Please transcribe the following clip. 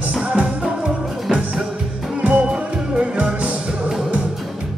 사랑도 모르면서 모르면서.